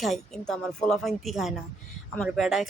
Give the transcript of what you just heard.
খাই, কিন্তু আমার ফোলাফাইন্তি খায় না, আমার বেড়ায়।